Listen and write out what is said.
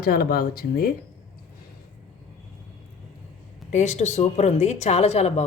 చాలా బాగా వచ్చింది. టేస్ట్ సూపర్ ఉంది. చాలా చాలా బాగా.